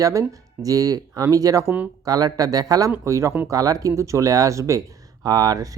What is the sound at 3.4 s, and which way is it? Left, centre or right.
Speech, right.